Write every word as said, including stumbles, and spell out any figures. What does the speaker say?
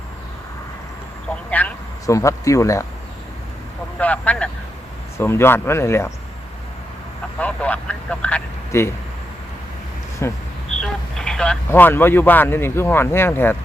สมหยัง สมผักติ้วแหละ สมดอกมันน่ะ สมยอดมันเลยแหล้ว เอาดอกมันก็คัน ติ สูบตัว ฮ้อนบ่อยู่บ้านอยู่นี่คือฮ้อนแห้งแท้